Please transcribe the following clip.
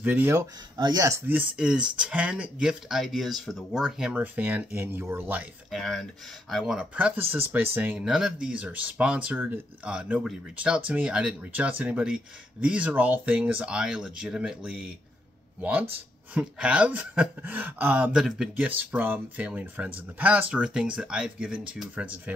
Video. Yes, this is 10 gift ideas for the Warhammer fan in your life. And I want to preface this by saying none of these are sponsored. Nobody reached out to me. I didn't reach out to anybody. These are all things I legitimately want, have, that have been gifts from family and friends in the past, or things that I've given to friends and family.